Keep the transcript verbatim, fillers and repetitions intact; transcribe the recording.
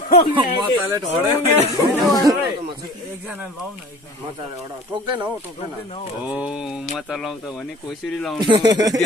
मजाले ठोडै। एकजना लाउ न, एकजना। मजाले एउटा ठोक्दैन हौ, ठोक्दैन। हो, म त लाउँ त भने कसरी लाउनु?